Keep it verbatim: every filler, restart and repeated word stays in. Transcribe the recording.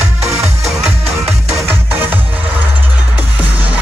(no speech)